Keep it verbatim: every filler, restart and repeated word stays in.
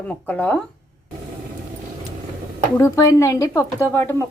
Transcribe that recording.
ముక్కలు ఉడికిపోయిందండి. పప్పుతో పాటు.